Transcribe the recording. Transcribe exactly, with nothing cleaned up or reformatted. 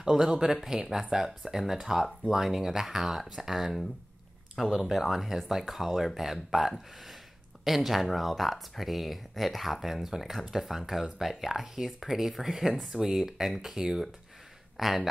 A little bit of paint mess ups in the top lining of the hat and a little bit on his like collar bib, but in general, that's pretty, it happens when it comes to Funkos. But yeah, he's pretty freaking sweet and cute. And